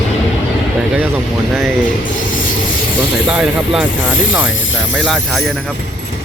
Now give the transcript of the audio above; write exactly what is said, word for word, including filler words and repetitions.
แต่ก็จะส่งผลให้ รถสายใต้นะครับล่าช้านิดหน่อย แต่ไม่ล่าช้าเยอะนะครับ